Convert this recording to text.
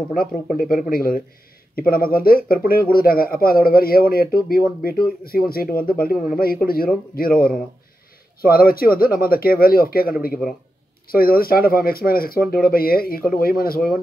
பண்ணால் ப்ரூவ் பண்ணி பெர்பெண்டிகுலர். இப்போ நமக்கு வந்து பெர்பெண்டிகுலர் கொடுத்துட்டாங்க. அப்போ அதோட value a1 a2 b1 b2 c1 c2 வந்து மல்டிபிள் பண்ணோம்னா equal to 0 0 வரணும். ஸோ அதை வச்சு வந்து நம்ம அந்த K value of K கண்டுபிடிக்க போகிறோம். ஸோ இது வந்து standard form x minus x1 divide by a equal to y minus y1.